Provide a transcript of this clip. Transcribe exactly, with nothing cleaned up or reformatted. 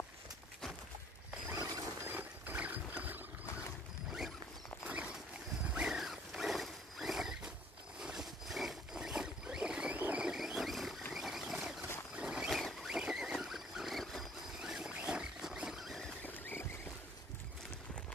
(no speech)